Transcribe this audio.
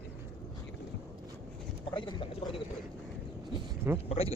पकडायची कशी? अशी पकडायची कशी? हं? पकडायची.